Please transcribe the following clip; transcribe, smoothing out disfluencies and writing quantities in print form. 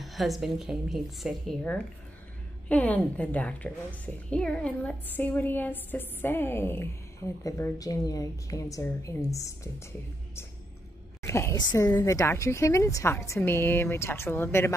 Husband came, he'd sit here. And the doctor will sit here, and let's see what he has to say at the Virginia Cancer Institute. Okay, so the doctor came in and talked to me, and we talked a little bit about